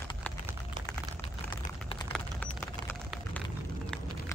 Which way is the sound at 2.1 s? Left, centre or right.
Centre.